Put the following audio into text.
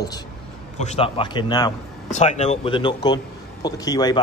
Push that back in now. Tighten them up with a nut gun. Put the keyway back.